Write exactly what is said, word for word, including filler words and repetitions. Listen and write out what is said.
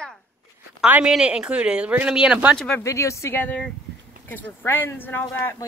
I'm in it included. We're gonna be in a bunch of our videos together because we're friends and all that. But